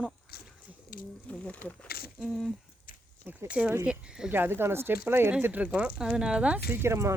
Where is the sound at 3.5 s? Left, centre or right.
Right.